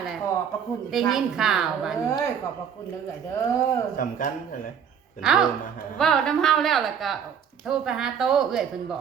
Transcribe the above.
ขอบพระคุณ ได้ยินข่าวบัดนี้ เอ้ยขอบพระคุณเด้อเด้อ สำคัญนั่นแหละเพิ่น เอ้า โทรมาหา เว้านำเฮาแล้วแล้วก็โทรไปหาโตเอื้อยเพิ่นบอก